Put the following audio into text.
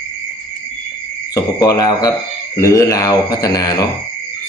สปปลาวครับ หรือลาวพัฒนาเนาะ